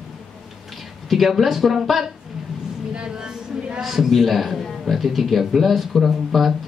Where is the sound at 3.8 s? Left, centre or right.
Centre.